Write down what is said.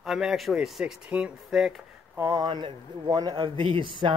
I'm actually a 16th thick on one of these.